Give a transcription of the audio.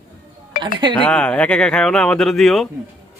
হ্যাঁ, একা একা খাও না, আমাদেরও দিও।